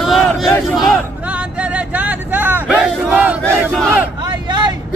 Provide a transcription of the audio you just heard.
बेशुमार। इमरान तेरे जान। बेशुमार बेशुमार। आई आई।